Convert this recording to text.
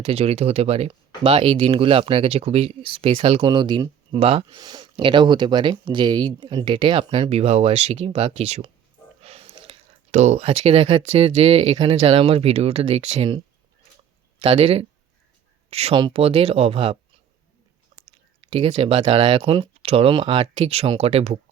জড়িত হতে পারে, বা এই দিনগুলো আপনার কাছে খুবই স্পেশাল কোনো দিন, বা এটাও হতে পারে যে এই ডেটে আপনার বিবাহবার্ষিকী বা কিছু। তো আজকে দেখাচ্ছে যে এখানে যারা আমার ভিডিওটা দেখছেন তাদের সম্পদের অভাব, ঠিক আছে, বা তারা এখন চরম আর্থিক সংকটে।